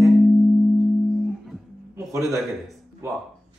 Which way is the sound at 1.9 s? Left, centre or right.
Right.